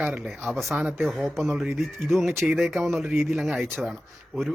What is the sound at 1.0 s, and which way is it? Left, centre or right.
Speech, centre.